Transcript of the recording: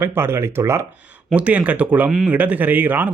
முறைப்பாடு அளித்துள்ளார். முத்தையன்கட்டுக்குளம் இடதுகரை இராணுவ